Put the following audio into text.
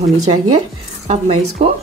होनी चाहिए। अब मैं इसको